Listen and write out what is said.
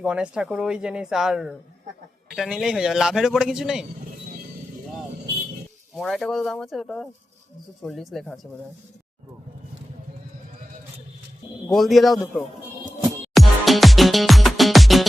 গণেশ ঠাকুর ওই জিনিস, আর এটা নিলেই হয়ে যাবে। লাভের উপরে কিছু নেই। মড়াইটা কত দাম আছে? ওটা 240 লেখা আছে বোধ হয়। গোল দিয়ে দাও দুটো।